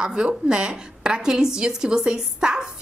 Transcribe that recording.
Né? Para aqueles dias que você está